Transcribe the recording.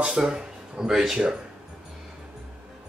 Een beetje.